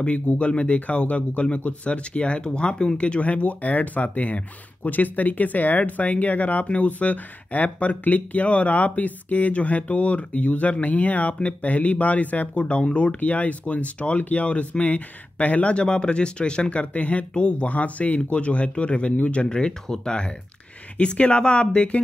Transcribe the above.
कभी गूगल में देखा होगा, गूगल में कुछ सर्च किया है तो वहाँ पे उनके जो है वो एड्स आते हैं। कुछ इस तरीके से एड्स आएंगे। अगर आपने उस ऐप पर क्लिक किया और आप इसके जो है तो यूज़र नहीं है, आपने पहली बार इस ऐप को डाउनलोड किया, इसको इंस्टॉल किया और इसमें पहला जब आप रजिस्ट्रेशन करते हैं तो वहाँ से इनको जो है तो रेवेन्यू जनरेट होता है। इसके अलावा आप देखेंगे।